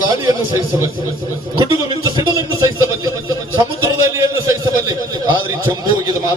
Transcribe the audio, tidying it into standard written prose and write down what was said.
ಗಾಳಿಯನ್ನು ಸಹಿಸಬಲ್ಲೆ, ಗುಡುಗು ಮಿಂಚು ಸಿಡಲನ್ನು ಸಹಿಸಬಲ್ಲೆ, ಸಮುದ್ರದಲ್ಲಿಯನ್ನು ಸಹಿಸಬಲ್ಲೆ, ಆದ್ರೆ ಈ ಚಂಬು ಹೋಗಿದ ಮಾತ್ರ.